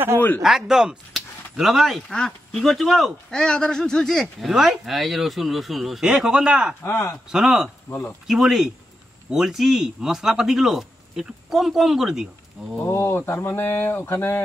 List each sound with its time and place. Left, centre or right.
0.4 s speech: centre
3.3 s speech: centre
6.8 s speech: left
7.2 s speech: centre
12.8 s speech: left